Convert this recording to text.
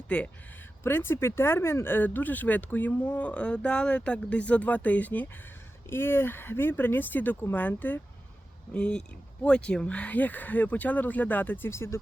В принципі, термін дуже швидко йому дали, так десь за 2 тижні. І він приніс ці документи. І потім, як почали розглядати ці всі